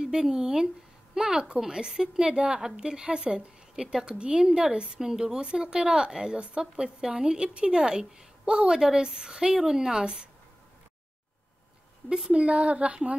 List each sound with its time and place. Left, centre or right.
0.0 s a woman's voice: centre
12.3 s speech: right